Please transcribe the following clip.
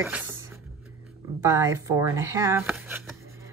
6 by 4.5.